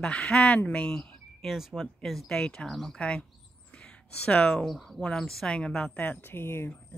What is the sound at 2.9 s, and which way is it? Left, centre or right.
Speech, centre.